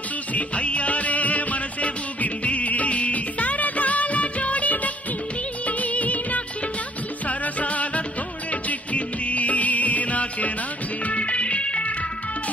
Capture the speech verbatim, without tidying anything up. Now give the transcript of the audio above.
చూసి అయ్యారే మనసే ఊగింది, సరదాల జోడి దక్కింది నాకే నాకే, సరసాల తోడే చిక్కింది నాకే నాకే.